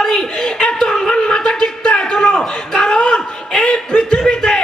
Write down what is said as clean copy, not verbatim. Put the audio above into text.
এত মাথা ঠিক থাকতো ন, কারণ এই পৃথিবীতে।